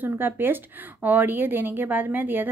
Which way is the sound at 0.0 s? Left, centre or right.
Right.